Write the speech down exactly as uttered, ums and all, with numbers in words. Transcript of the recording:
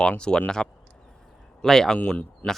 ของสวนนะครับ ไร่องุ่นนะ